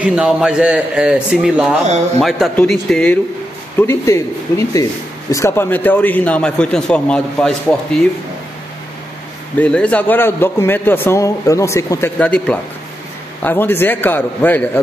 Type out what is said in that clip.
Original, mas é similar, mas tá tudo inteiro, tudo inteiro, tudo inteiro. O escapamento é original, mas foi transformado para esportivo. Beleza? Agora a documentação, eu não sei quanto é que dá de placa. Aí vão dizer, é caro, velho.